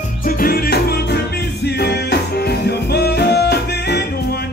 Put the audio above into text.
Too beautiful to miss. You're more than one.